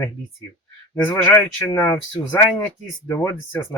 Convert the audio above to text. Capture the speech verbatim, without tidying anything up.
Бійців. Незважаючи на всю зайнятість, доводиться.